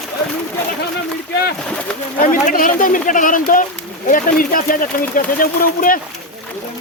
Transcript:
মিরকাটা ধরেন তো, মিরকাটা ধরেন তো। এই একটা মিরকা আছে, একটা মিরকা আছে, এই যে উপরে উপরে।